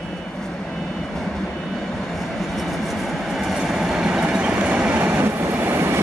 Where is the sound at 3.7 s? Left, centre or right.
Centre.